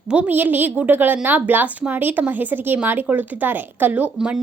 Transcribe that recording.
ಭೂಮಿಯಲ್ಲಿ ಗುಡ್ಡಗಳನ್ನು ಬ್ಲಾಸ್ಟ್ ಮಾಡಿ ತಮ್ಮ ಹೆಸರಿಗೆ ಮಾಡಿಕೊಳ್ಳುತ್ತಿದ್ದಾರೆ. ಕಲ್ಲು ಮಣ್ಣು.